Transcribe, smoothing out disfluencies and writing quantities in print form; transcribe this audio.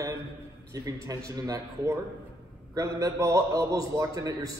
Keeping tension in that core. Grab the med ball, elbows locked in at your